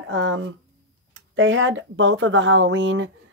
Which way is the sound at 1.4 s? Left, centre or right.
Right.